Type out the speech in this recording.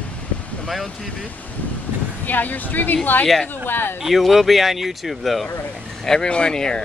Am I on TV? Yeah, you're streaming live to the web. You will be on YouTube, though. All right. Everyone here.